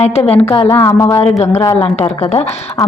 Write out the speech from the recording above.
అయితే వెనకాల అమ్మవారి గంగరాలు అంటారు కదా,